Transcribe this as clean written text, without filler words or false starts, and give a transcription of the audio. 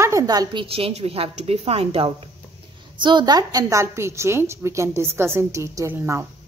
That enthalpy change we have to be find out. So that enthalpy change we can discuss in detail now.